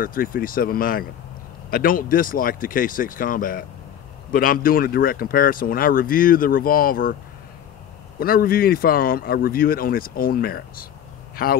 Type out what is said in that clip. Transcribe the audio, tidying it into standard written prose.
357 Magnum. I don't dislike the K6 Combat, but I'm doing a direct comparison. When I review the revolver, when I review any firearm, I review it on its own merits. How